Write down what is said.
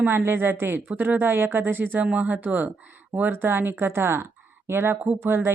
मानले जाते. पुत्रदा एकादशीचं महत्त्व, व्रत आणि कथा याला खूप फलदायी.